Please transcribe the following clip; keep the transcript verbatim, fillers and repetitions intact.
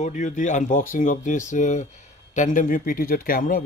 Showed you the unboxing of this uh, TandemVu P T Z camera.